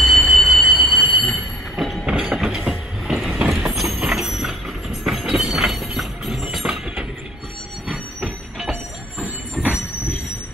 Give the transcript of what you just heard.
(no speech)